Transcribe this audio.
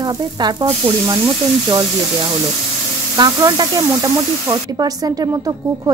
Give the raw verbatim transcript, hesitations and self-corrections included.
হবে। তারপর পরিমাণ মতন জল দিয়ে দেওয়া হলো। কাঁকরোলটাকে মোটামুটি ফর্টি পার্সেন্টের মতো কুক।